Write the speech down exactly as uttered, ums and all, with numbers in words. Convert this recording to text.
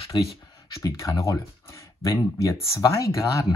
Strich spielt keine Rolle. Wenn wir zwei Geraden